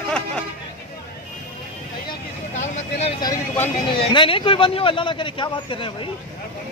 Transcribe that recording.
भैया किसको डाल मत देना, बेचारे की दुकान बंद हो जाएगी। नहीं नहीं, कोई बंद नहीं हो, अल्लाह ना करे, क्या बात कर रहे हैं भाई।